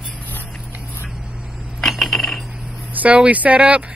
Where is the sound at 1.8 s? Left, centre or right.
Centre.